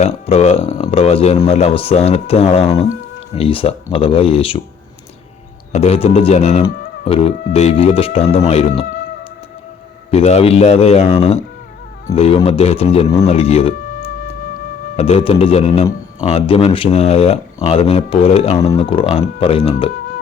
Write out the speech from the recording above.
പ്രവാചകന്മാരിൽ അവസാനത്തെ ആളാണ് ഈസ അഥവാ യേശു. അദ്ദേഹത്തിന്റെ ജനനം ഒരു ദൈവിക ദൃഷ്ടാന്തമായിരുന്നു. പിതാവില്ലാതെയാണ് ദൈവം അദ്ദേഹത്തിന് ജന്മം നൽകിയത്. അദ്ദേഹത്തിന്റെ ജനനം ആദ്യ മനുഷ്യനായ ആദമിനെപ്പോലെ ആണെന്ന് ഖുർആൻ പറയുന്നുണ്ട്.